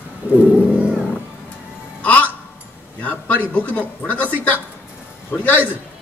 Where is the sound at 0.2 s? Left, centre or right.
Right.